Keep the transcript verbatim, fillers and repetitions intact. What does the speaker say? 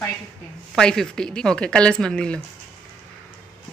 Five fifty. Five fifty. Okay, colours ma'am దీనిలో?